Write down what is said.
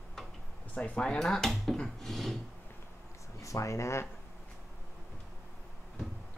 ใส่ไฟกันนะ ใส่ไฟนะฮะ